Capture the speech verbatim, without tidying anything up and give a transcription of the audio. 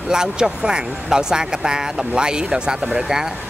ឡើងចុះខ្លាំងដោយសារកត្តាតម្លៃដោយសារតម្រូវការ។